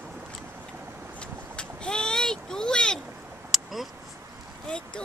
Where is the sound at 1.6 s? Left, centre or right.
Centre.